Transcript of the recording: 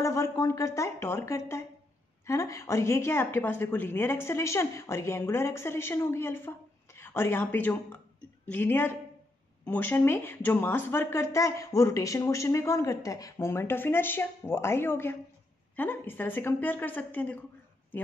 Work कौन करता है? टॉर्क करता है, है ना। और ये क्या है आपके पास? देखो लीनियर एक्सेलरेशन और ये एंगुलर एक्सेलरेशन होगी अल्फा। और यहाँ पे जो लीनियर मोशन में जो मास वर्क करता है वो रोटेशन मोशन में कौन करता है? Moment of inertia, वो आई हो गया, है ना। इस तरह से कंपेयर कर सकते हैं। देखो।